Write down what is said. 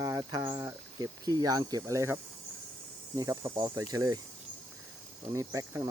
ทาเก็บขี้ยางเก็บอะไรครับ นี่ครับกระเป๋าใส่เฉลย ตรงนี้แป๊กทั้งหน่อย